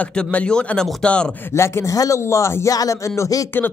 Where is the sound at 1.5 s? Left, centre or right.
Left.